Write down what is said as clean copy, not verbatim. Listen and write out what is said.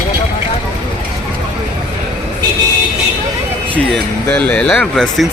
എന്തല്ലേ എല്ലാം ഡ്രസ്സിങ്.